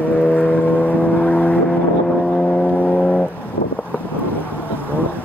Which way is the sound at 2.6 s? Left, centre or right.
Left.